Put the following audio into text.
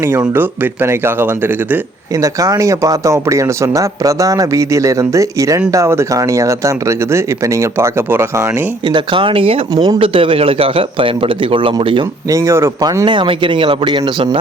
ஒன்று விற்பனைக்காக வந்திருக்குது. இந்த காணியை பார்த்தோம் அப்படின்னு சொன்னால் பிரதான வீதியிலிருந்து இரண்டாவது காணியாகத்தான் இருக்குது. இப்போ நீங்கள் பார்க்க போகிற காணி. இந்த காணியை மூன்று தேவைகளுக்காக பயன்படுத்தி கொள்ள முடியும். நீங்கள் ஒரு பண்ணை அமைக்கிறீங்க அப்படின்னு சொன்னால்.